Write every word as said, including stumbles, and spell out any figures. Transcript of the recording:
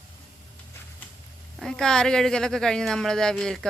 Car കഴുകലൊക്കെ കഴിഞ്ഞ് നമ്മളിത് വീൽക്ക.